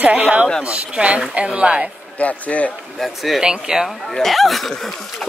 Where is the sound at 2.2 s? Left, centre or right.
Left.